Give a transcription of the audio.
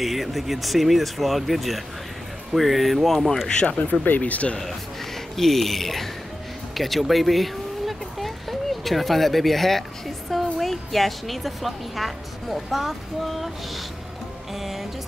You didn't think you'd see me this vlog, did you? We're in Walmart shopping for baby stuff. Yeah. Got your baby? Oh, look at that baby. Trying to find that baby a hat? She's so awake. Yeah, she needs a floppy hat. More bath wash. And just